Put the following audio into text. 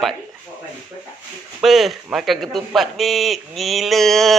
Beh, makan ketupat, Bib. Gila.